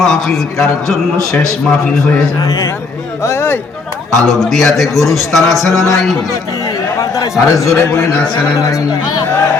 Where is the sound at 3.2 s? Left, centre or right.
Left.